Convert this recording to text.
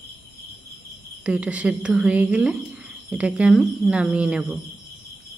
তো এটা সেদ্ধ হয়ে গেলে এটাকে আমি নামিয়ে নেব।